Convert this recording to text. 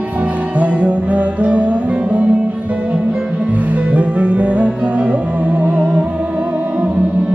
היונה דואה במרחב, ועיניה כלות.